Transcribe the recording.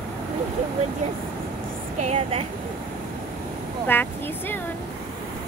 We would just scare them. Back to you soon.